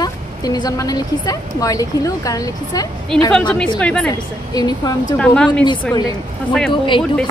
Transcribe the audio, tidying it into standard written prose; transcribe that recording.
তিনিজন মানে লিখিছে, মই লিখিলো, কাৰণ লিখিছে। ইউনিফৰ্মটো মিছ কৰিবা নাই পিছে? ইউনিফৰ্মটো বহুত মিছ কৰিম। মোৰতো এইটো।